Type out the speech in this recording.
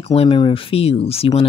Women refuse. You want